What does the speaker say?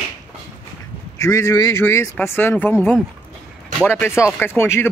Juiz, juiz, juiz, passando, vamos, vamos. Bora, pessoal, ficar escondido.